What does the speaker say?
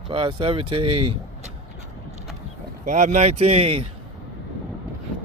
517, 519.